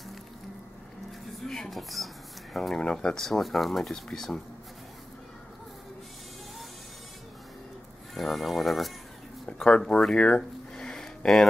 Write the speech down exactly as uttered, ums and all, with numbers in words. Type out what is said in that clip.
Shoot, that's, I don't even know if that's silicone. It might just be some, I don't know, whatever. Cardboard here. And